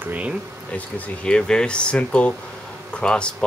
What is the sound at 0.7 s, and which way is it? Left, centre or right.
Speech, centre.